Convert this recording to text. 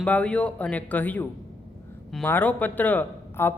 લંબાવ્યો અને કહ્યું, "મારો પત્ર.